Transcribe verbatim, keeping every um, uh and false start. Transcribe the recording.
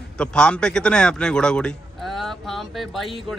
तो फार्म पे कितने हैं अपने घोड़ा घोड़ी? फार्म पे बाई घोड़े।